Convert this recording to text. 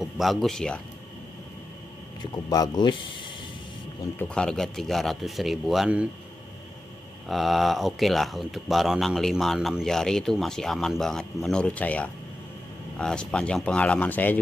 Bagus ya, cukup bagus untuk harga 300 ribuan. Oke lah, untuk baronang 5-6 jari itu masih aman banget menurut saya. Sepanjang pengalaman saya.